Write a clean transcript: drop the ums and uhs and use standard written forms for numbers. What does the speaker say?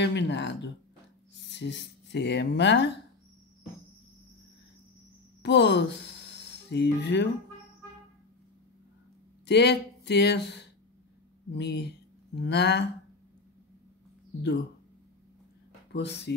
Determinado. Sistema possível determinado.